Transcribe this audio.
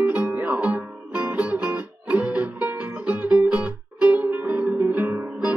你好。